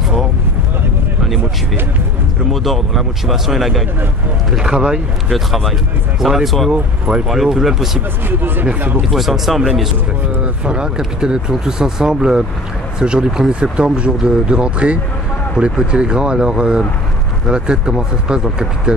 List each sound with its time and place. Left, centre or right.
2.5 s speech: centre
4.6 s speech: centre
6.2 s speech: centre
6.7 s speech: right
7.2 s speech: centre
8.3 s speech: right
9.1 s speech: centre
10.4 s speech: right